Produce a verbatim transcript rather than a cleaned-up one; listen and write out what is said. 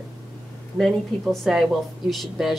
Many people say, well, you should measure.